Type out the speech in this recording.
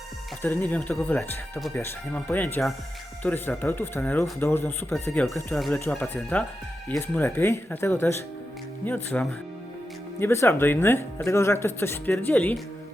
A wtedy nie wiem, kto go wyleczy. To po pierwsze, nie mam pojęcia, który z terapeutów, trenerów dołoży tą super cegiełkę, która wyleczyła pacjenta i jest mu lepiej, dlatego też nie odsyłam. Nie wysyłam do innych, dlatego że jak ktoś coś spierdzieli,